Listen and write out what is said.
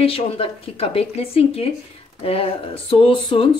5-10 dakika beklesin ki soğusun.